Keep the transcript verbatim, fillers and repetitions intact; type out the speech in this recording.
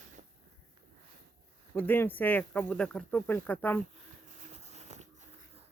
Подивимося, яка буде картопелька там.